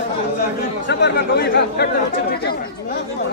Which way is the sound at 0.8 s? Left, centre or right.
Left.